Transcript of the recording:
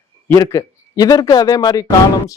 இருக்கு. இதற்கு அதே மாதிரி காலம்ஸ்.